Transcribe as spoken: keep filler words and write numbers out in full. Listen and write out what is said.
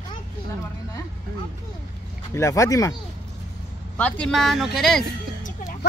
¿Y la Fátima? Fátima, ¿no querés?